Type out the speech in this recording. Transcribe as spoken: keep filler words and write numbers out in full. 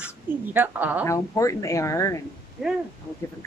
Yeah. How important they are and Yeah. all different.